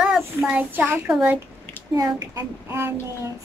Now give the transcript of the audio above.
Love my chocolate milk and anise.